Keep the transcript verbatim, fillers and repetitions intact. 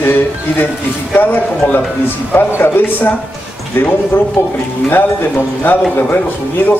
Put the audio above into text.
Eh, identificada como la principal cabeza de un grupo criminal denominado Guerreros Unidos.